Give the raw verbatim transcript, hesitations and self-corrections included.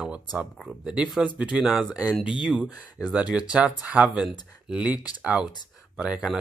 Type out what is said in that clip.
WhatsApp group. The difference between us and you is that your chats haven't leaked out, but I can.